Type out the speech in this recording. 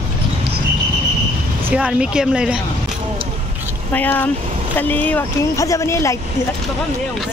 ꯁꯤ ꯑꯥꯔꯃꯤ ꯀꯦꯝ ꯂꯩꯔꯦ꯫ ꯃꯌꯥꯝ ꯆꯠꯂꯤ ꯋꯥꯀꯤꯡ ꯐꯖꯕꯅꯦ ꯂꯥꯏꯠ꯫